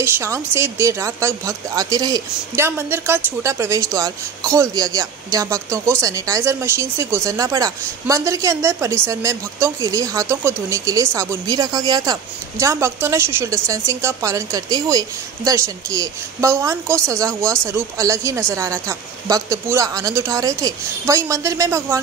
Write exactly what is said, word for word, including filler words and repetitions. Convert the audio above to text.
शाम से देर रात तक भक्त आते रहे, जहां मंदिर का छोटा प्रवेश द्वार खोल दिया गया, जहां भक्तों को सैनिटाइजर मशीन से गुजरना पड़ा। मंदिर के अंदर परिसर में भक्तों के लिए हाथों को धोने के लिए साबुन भी रखा गया था, जहां भक्तों ने सोशल डिस्टेंसिंग का पालन करते हुए दर्शन किए। भगवान को सजा हुआ स्वरूप अलग ही नजर आ रहा था। भक्त पूरा आनंद उठा रहे थे। वहीं मंदिर में भगवान।